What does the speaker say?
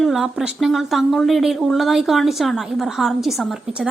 പ്രശ്നങ്ങൾ തങ്ങളുടെ ഇടയിൽ ഉള്ളതായി കാണിച്ചാണ് ഇവർ ഹർജി സമർപ്പിച്ചത്.